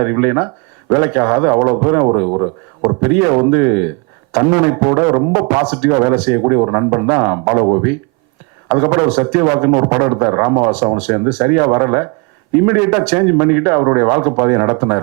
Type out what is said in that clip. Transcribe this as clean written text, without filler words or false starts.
இல்லைன்னா வேலைக்காகாது. அவ்வளோ பேரும் ஒரு ஒரு ஒரு பெரிய வந்து தன்முனைப்போட ரொம்ப பாசிட்டிவாக வேலை செய்யக்கூடிய ஒரு நண்பன் தான் பாலகோபி. அதுக்கப்புறம் ஒரு சத்தியவாக்குன்னு ஒரு படம் எடுத்தார் ராமவாசம் சேர்ந்து. சரியாக வரலை, இம்மிடியட்டாக சேஞ்ச் பண்ணிக்கிட்டு அவருடைய வாழ்க்கை பாதையை நடத்தினார்.